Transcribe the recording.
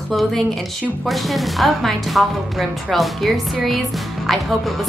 Clothing and shoe portion of my Tahoe Rim Trail gear series. I hope it was